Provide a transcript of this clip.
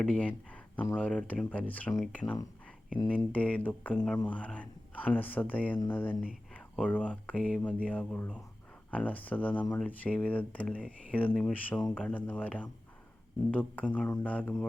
വെടിയാൻ നമ്മളോരോരുത്തരും പരിശ്രമിക്കണം. ഇന്നിന്റെ ദുഃഖങ്ങൾ മാറാൻ അലസത എന്നതിനെ ഒഴിവാക്കിയേ മതിയാകുള്ളൂ. അലസത നമ്മുടെ ജീവിതത്തിൽ ഏത് നിമിഷവും കടന്നു വരാം. ദുഃഖങ്ങളുണ്ടാകുമ്പോൾ.